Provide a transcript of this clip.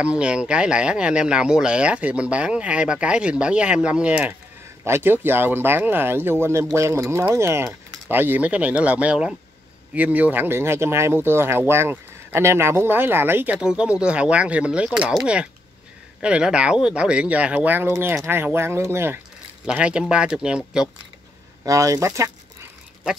Ngàn cái lẻ nha, anh em nào mua lẻ thì mình bán 2-3 cái thì mình bán giá 25 nha. Tại trước giờ mình bán là ví dụ anh em quen mình không nói nha. Tại vì mấy cái này nó lờ meo lắm. Ghim vô thẳng điện 220 motor hào quang. Anh em nào muốn nói là lấy cho tôi có motor hào quang thì mình lấy có lỗ nha. Cái này nó đảo điện và hào quang luôn nha, thay hào quang luôn nha. Là 230 ngàn một chục. Rồi bát sắt. Bát.